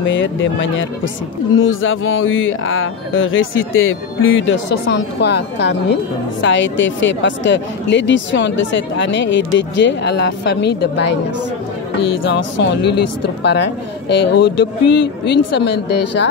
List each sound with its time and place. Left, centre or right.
0.0 s a woman's voice: left
12.2 s speech: left